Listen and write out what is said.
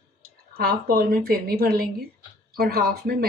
Half ball में फिरनी भर लेंगे और हाफ में।